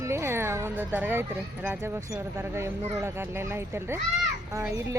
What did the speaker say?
ಇಲ್ಲಿ ಒಂದು ದರ್ಗಾ ಐತ್ರಿ, ರಾಜಬಕ್ಷಿಯವರ ದರ್ಗಾ ಯಮನೂರೊಳಗೆ ಅಲ್ಲೆಲ್ಲ ಐತಲ್ರಿ. ಇಲ್ಲಿ.